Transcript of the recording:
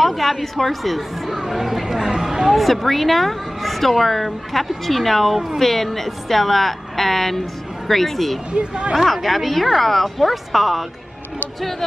All Gabby's horses. Sabrina, Storm, Cappuccino, Finn, Stella, and Gracie. Wow, Gabby, you're a horse hog. Well, two of